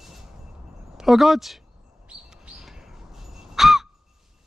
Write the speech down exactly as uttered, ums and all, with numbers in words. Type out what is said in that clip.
Oh Gott!